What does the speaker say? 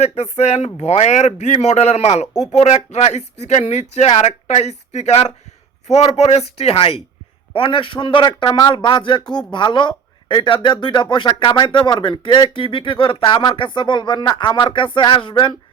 দেখতেছেন ভয়ের ভি মডেলের মাল, উপরে একটা স্পিকার, নিচে আরেকটা speaker, 4 4 ST high. অনেক সুন্দর একটা মাল, বাজে খুব ভালো। এটা দিয়ে দুইটা পয়সা কামাইতে পারবেন। কে কি বিক্রি করে তা আমার কাছে বলবেন না, আমার কাছে আসবেন।